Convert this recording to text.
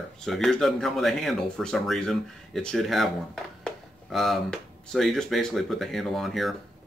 So if yours doesn't come with a handle for some reason, it should have one. So you just basically put the handle on here.